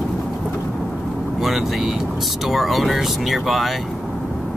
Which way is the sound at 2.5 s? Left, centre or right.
Centre.